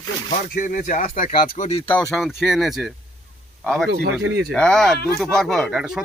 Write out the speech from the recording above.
ঘর খেয়ে নিয়েছে, আস্তায় কাজ করি তাও সাউন্ড খেয়ে নিয়েছে। আবার কি ঘর খেয়ে নিয়েছে? হ্যাঁ, দুটো পর পর একটা।